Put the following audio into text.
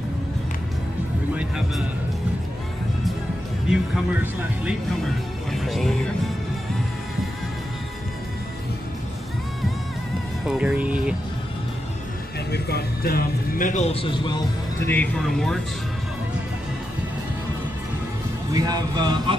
We might have a newcomer slash latecomer arm wrestler here. Hungary. And we've got medals as well today for awards. We have